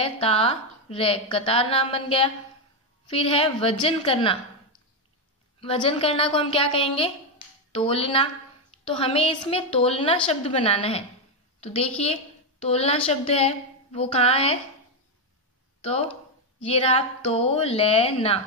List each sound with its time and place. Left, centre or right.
0.0 s a woman's voice: centre
5.6 s a woman's voice: centre
16.6 s a woman's voice: centre